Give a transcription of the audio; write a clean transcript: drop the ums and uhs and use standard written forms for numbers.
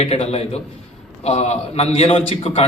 ಅಲ್ಲ ಇದು. ನನ್ಗೇನೋ ಒಂದು ಚಿಕ್ಕ.